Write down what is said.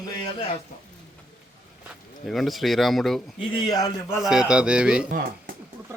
ఇదిగోండి శ్రీరాముడు, ఇది సీతాదేవి.